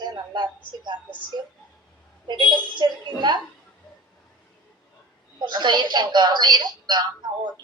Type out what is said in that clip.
நல்லா இருந்துச்சு. God bless you. Rebecca sister இருக்கீங்களா? சொல்லியிருக்கேன்க்கா. ஓகே.